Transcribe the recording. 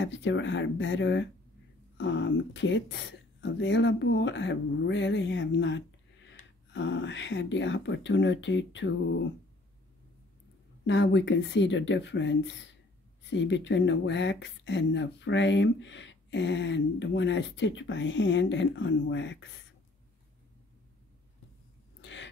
There are better kits available. I really have not had the opportunity to. Now we can see the difference, see, between the wax and the frame and the one I stitched by hand and unwaxed.